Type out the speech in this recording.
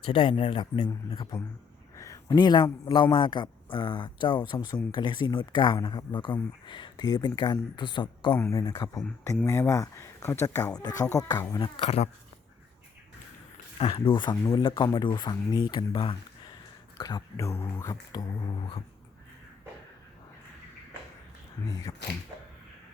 ใช้ได้ในระดับหนึ่งนะครับผม วันนี้เรามากับ เจ้า Samsung Galaxy Note 9 นะครับแล้วก็ ถือเป็นการทดสอบกล้องด้วยนะครับผมถึงแม้ว่าเขาจะเก่าแต่เขาก็เก่านะครับ อ่ะดูฝั่งนู้นแล้วก็มาดูฝั่งนี้กันบ้าง ครับดูครับดูครับ นี่ครับผม